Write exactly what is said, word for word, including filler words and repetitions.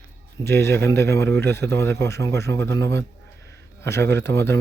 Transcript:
যে যেখান থেকে আমার ভিডিও আছে, তোমাদেরকে অসংখ্য অসংখ্য ধন্যবাদ। আশা করি তোমাদের।